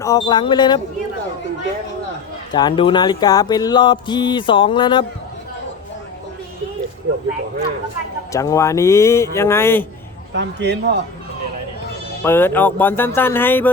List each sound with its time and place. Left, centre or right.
0.0 s music: centre
2.5 s music: centre
8.3 s music: centre
10.3 s a man's voice: right
12.2 s music: centre